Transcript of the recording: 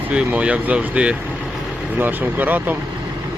Працюємо, як завжди, з нашим каратом.